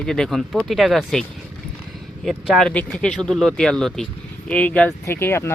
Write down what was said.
এই যে দেখুন প্রতিটা গাছেই এর চারদিক থেকে শুধু লতি আর লতি। এই গাছ থেকেই আপনার।